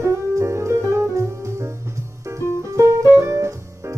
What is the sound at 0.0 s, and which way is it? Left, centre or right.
Music, right.